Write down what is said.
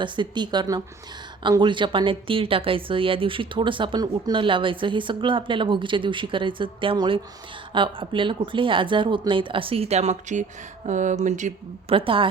असते ती करणं, आंघोळीच्या पाण्यात तीळ टाकायचं, या दिवशी थोडंसं आपण उटणं लावायचं, हे सगळं आपल्याला भोगीच्या दिवशी करायचं. त्यामुळे आपल्याला कुठलेही आजार होत नाहीत, अशीही त्यामागची म्हणजे प्रथा.